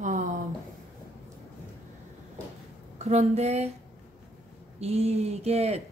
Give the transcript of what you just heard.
그런데 이게